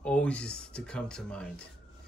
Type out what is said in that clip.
Always used to come to mind.